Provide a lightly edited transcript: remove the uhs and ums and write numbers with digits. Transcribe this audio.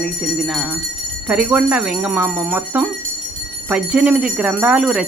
చెందిన తరిగొండ వెంగమాంబ మొత్తం 18 గ్రంథాలు.